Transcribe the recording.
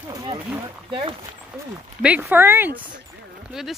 There's Big ferns. Look at this.